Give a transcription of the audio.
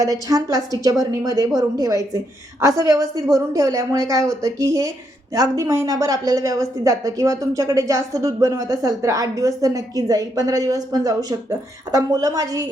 एखाद्या छान प्लास्टिकच्या भरणीमध्ये भरून ठेवायचे. असं व्यवस्थित भरून ठेवल्यामुळे काय होतं की हे अगदी महिनाभर आपल्याला व्यवस्थित जातं किंवा तुमच्याकडे जास्त दूध बनवत असाल तर 8 दिवस तर नक्कीच जाईल, 15 दिवस पण जाऊ शकतं. आता मुलं माझी.